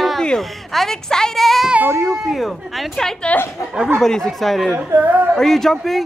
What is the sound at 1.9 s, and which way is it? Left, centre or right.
A woman's voice, centre.